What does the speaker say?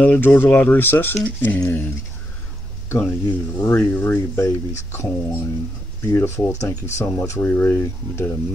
Another Georgia Lottery session, and gonna use Riri Baby's coin. Beautiful. Thank you so much, Riri. You did